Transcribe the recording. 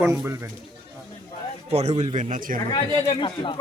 বলবেন, পরে বলবেন না চেয়ারম্যান।